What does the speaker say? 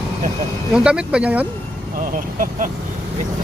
Yung damit ba niya yon? Oo.